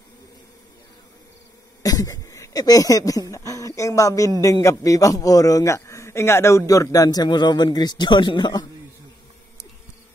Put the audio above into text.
Kèng mabindeng kabbhi, paboro nga' Daud Jordan sè moso bân Chris John, no.